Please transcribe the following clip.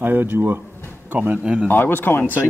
I heard you were commenting. I was commenting.